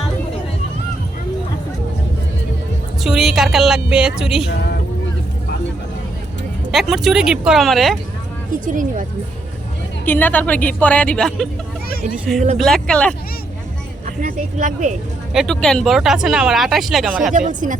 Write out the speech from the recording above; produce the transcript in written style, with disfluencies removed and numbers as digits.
চুড়ি কার কার লাগবে? চুড়ি এক মোট চুড়ি গিফট করো আমারে। কি চুড়ি নিবা তুমি? কিনা তারপরে গিফট পরাইয়া দিবা। এটি সুন্দর। Black colour. আপনার তো একটু লাগবে? একটু কেন, বড়টা আছে না আমার, 28 লাগে আমার হাতে। সেটা বলছি না।